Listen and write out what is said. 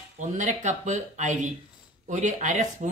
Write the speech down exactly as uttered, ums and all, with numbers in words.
ഒന്നര കപ്പ് അരി, ഒരു അര സ്പൂൺ.